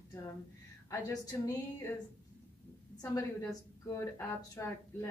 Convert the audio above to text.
To me, is somebody who does good abstract.